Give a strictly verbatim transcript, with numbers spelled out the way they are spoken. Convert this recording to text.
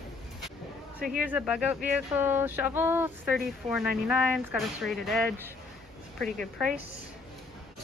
So here's a bug out vehicle shovel. It's thirty-four ninety-nine. It's got a serrated edge. It's a pretty good price.